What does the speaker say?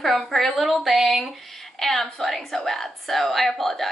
From PrettyLittleThing, and I'm sweating so bad, so I apologize.